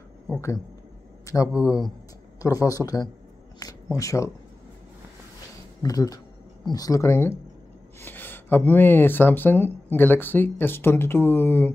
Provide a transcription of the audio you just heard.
Okay, अब थोड़ा fast होता है। Martial Bluetooth install करेंगे। अब मैं सैमसंग गैलेक्सी S22।